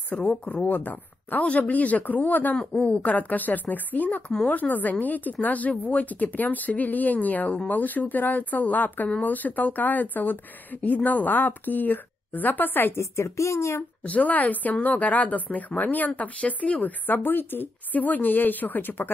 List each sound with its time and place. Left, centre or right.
0.2 s speech: left
2.7 s a woman's voice: centre
3.0 s speech: left
12.9 s speech: left
14.0 s speech: left